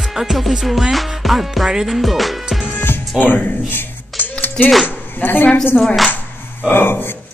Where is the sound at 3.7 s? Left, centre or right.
Left.